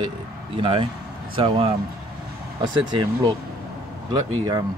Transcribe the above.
You know, so I said to him, look, let me